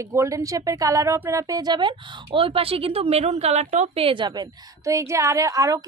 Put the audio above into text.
Golden শেপের কালারও আপনারা পেয়ে যাবেন, ওই পাশে কিন্তু মেরুন কালারটাও পেয়ে যাবেন। তো এই যে আরও।